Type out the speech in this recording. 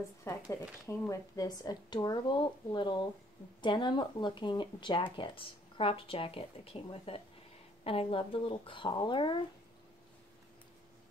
The fact that it came with this adorable little denim looking jacket, cropped jacket that came with it. And I love the little collar.